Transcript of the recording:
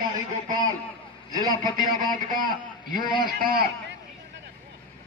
गोपाल जिला फतेहाबाद का युवा स्टार।